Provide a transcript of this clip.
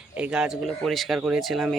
এই গাছগুলো পরিষ্কার করেছিলাম।